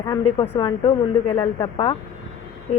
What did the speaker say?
Family కోసం అంటూ ముందుకు వెళ్ళాలి తప్ప.